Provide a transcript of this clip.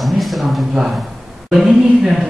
Nu este la întâmplare. Nimic nu e.